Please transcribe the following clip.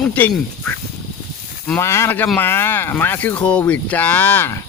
จริง ม้านะจะม้า ม้าชื่อโควิดจ้า